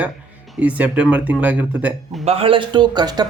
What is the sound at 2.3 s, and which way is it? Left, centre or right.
Speech, right.